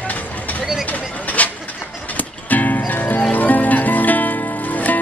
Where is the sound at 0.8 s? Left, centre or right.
Left.